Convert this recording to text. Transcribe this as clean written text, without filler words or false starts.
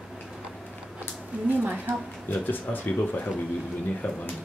You need my help? Yeah, just ask people for help if you need help.